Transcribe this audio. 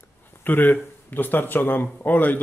który dostarcza nam olej.